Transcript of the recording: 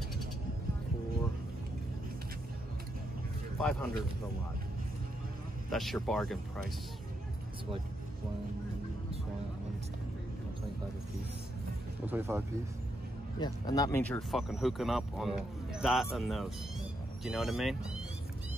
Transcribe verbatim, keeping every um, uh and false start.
Four, five hundred for the lot. That's your bargain price. It's like one twenty, one twenty-five a piece. one twenty-five a piece. Yeah, and that means you're fucking hooking up on Yeah. that and those. Do you know what I mean?